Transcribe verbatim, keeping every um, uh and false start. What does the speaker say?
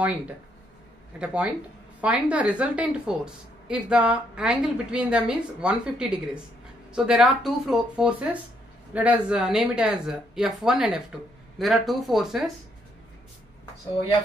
Point at a point, find the resultant force if the angle between them is one hundred fifty degrees. So there are two forces. Let us uh, name it as F one and F two. There are two forces. So F